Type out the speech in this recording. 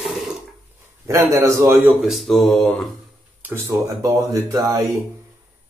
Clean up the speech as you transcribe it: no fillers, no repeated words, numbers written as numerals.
Grande rasoio questo Above the Tie.